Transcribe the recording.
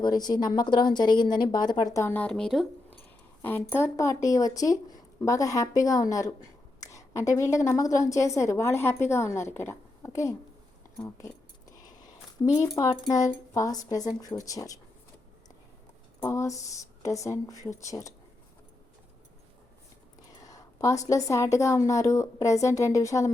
గురించి నమ్మక ద్రోహం జరిగిందని బాధపడుతూ ఉన్నారు మీరు. And third party వచ్చి బాగా హ్యాపీగా ఉన్నారు. అంటే వీళ్ళకి నమ్మక ద్రోహం చేశారు, వాళ్ళు హ్యాపీగా ఉన్నారు ఇక్కడ. ఓకే, మీ partner past, present, future. Past, present, future. పాస్ట్లో సాడ్గా ఉన్నారు, ప్రజెంట్ రెండు విషయాలు.